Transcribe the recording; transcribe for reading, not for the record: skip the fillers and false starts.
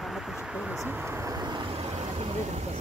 Markay shaqeynaysa, laakiin.